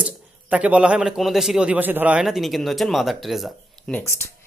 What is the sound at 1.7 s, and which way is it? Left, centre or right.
Speech, right.